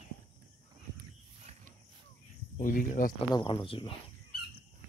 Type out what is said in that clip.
ওইদিকে রাস্তাটা ভালো ছিল।